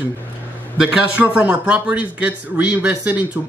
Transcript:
The cash flow from our properties gets reinvested into